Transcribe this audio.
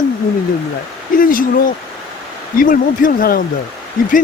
놈들입니다. 이런 식으로 잎을 못 피우는 사람들, 잎이.